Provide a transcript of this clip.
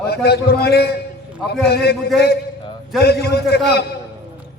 त्याचप्रमाणे आपले अनेक मुद्दे, जलजीवनचं काम.